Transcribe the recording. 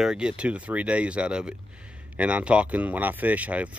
Get 2 to 3 days out of it. And I'm talking when I fish, I